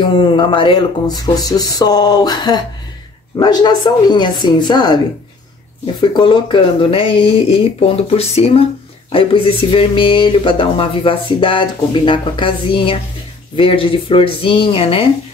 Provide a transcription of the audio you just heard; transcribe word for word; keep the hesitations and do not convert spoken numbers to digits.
Um amarelo como se fosse o sol. Imaginação minha, assim, sabe? Eu fui colocando, né? E, e pondo por cima. Aí eu pus esse vermelho pra dar uma vivacidade, combinar com a casinha. Verde de florzinha, né?